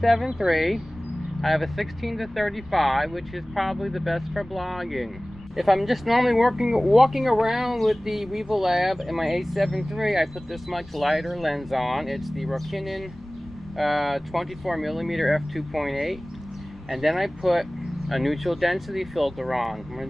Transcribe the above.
7 III. I have a 16-35, which is probably the best for blogging. If I'm just normally walking around with the Weebill Lab and my A7 III, I put this much lighter lens on. It's the Rokinon 24mm f2.8, and then I put a neutral density filter on.